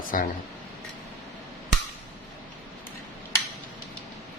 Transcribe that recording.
สร้างนะครับ